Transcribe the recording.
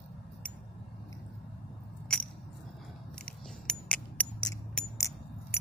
(no speech)